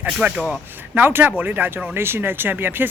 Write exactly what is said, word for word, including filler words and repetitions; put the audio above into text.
အတွက်တော့နောက်ထပ်ပေါ့လေဒါကျွန်တော် national champion ဖြစ်။